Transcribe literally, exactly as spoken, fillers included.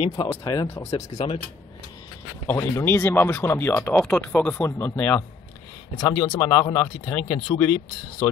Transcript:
Dem Fall aus Thailand, auch selbst gesammelt. Auch in Indonesien waren wir schon, haben die Art auch dort vorgefunden und naja, jetzt haben die uns immer nach und nach die Tränken zugewebt.